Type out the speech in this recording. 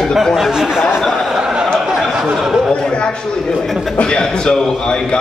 To the point where you What were you actually doing? Yeah, so I got.